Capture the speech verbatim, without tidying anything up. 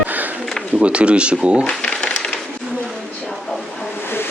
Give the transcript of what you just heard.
이거 들으시고.